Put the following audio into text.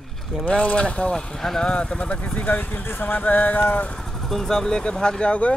Camera वैमरा रखा हुआ था। है ना, तो मतलब किसी का भी कीमती सामान रहेगा तुम सब लेके भाग जाओगे।